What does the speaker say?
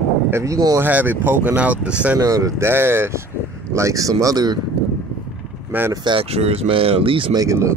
If you gonna have it poking out the center of the dash like some other manufacturers, man, at least make it look